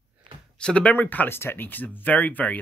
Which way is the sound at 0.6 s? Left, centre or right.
Centre.